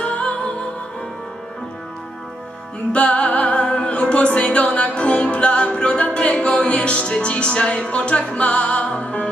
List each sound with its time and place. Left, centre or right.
0.0 s music: left
2.9 s music: left